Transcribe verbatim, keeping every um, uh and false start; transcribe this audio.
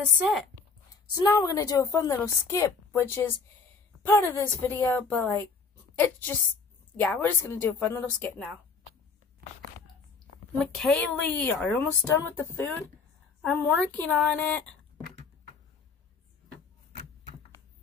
The set. So now we're gonna do a fun little skip, which is part of this video, but like, it's just, yeah, we're just gonna do a fun little skip now. McKaylee, are you almost done with the food? I'm working on it.